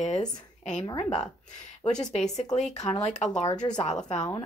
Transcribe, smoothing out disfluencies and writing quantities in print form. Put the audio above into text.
Is a marimba, which is basically kind of like a larger xylophone.